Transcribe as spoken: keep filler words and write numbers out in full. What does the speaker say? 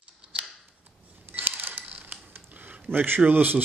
Make sure this is